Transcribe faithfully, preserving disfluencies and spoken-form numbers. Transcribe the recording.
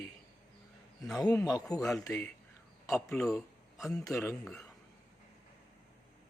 न्हाऊ माखू घालते आपलं अंतरंग.